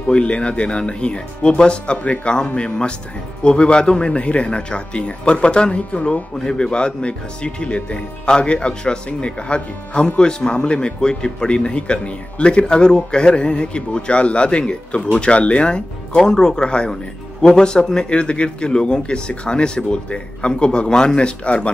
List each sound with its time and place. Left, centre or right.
0.1 s speech: left
6.3 s speech: centre
16.2 s speech: centre